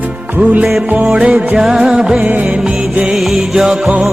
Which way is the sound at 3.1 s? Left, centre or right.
Centre.